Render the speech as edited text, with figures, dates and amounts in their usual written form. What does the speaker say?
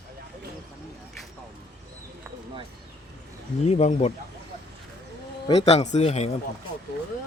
นี่บางบท ไปตั้งชื่อให้มัน